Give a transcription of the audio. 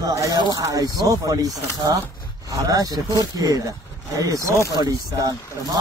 Ayaa waxa ay soo fadhiisataa xabaasha korkeeda ayay soo fadhiistaan.